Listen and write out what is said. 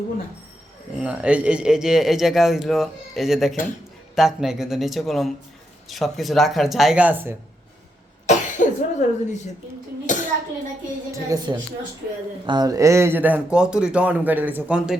না, এই এই এই যে এই জায়গা হইলো, এই যে দেখেন তাক নাই, কিন্তু নিচে কোনো সব কিছু রাখার জায়গা আছে। ছোট ছোট জিনিসের। কিন্তু নিচে রাখলে নাকি এই জায়গায় ঠিক আছে। জিনিস নষ্ট হয়ে যায়। আর এই যে দেখেন কতটি টমেটো কেটে দিয়েছে, কত।